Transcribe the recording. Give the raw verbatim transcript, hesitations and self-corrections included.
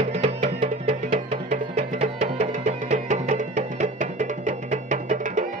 (no speech)